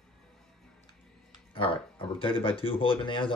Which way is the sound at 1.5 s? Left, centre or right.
Centre.